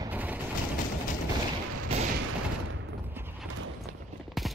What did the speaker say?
(no speech)